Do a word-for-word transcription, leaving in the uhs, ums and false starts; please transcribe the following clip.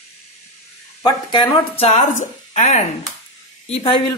but cannot charge. And if I will